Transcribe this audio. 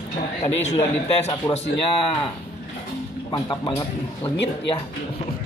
Tadi sudah dites, akurasinya mantap banget, legit ya.